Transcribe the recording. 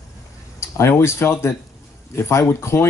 I always felt that if I would coin